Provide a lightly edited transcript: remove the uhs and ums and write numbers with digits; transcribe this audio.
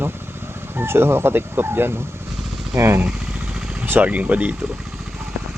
No? Yun siya nakatiktok dyan, no? Yan. May saging pa dito.